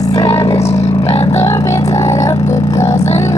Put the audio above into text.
Savage, rather be tied up with calls and.